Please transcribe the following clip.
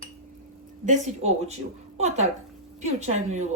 10 овочів. Отак, пів чайної ложки.